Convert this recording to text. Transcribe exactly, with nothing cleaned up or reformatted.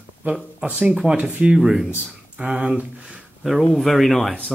But I've seen quite a few rooms and they're all very nice.